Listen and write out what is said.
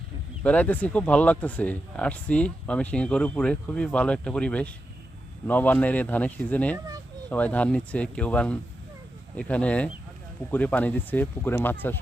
বেড়াইতেছি, খুব ভালো লাগতেছে। আসছি ময়মনসিংহ গৌরীপুরে, খুবই ভালো একটা পরিবেশ। নবান্নের ধানের সিজনে সবাই ধান নিচ্ছে, কেউ বা এখানে পুকুরে পানি দিচ্ছে, পুকুরে মাছ চাষ।